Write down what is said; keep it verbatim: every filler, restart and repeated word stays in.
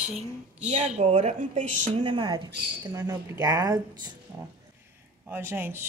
Gente. E agora, um peixinho, né, Mari? Que nós não é obrigado. Ó. Ó, gente.